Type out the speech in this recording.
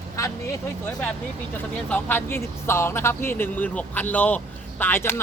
คันนี้สวยๆแบบนี้ปีจดทะเบียน 2022 นะครับพี่ 16,000 โลตายจำหน่าย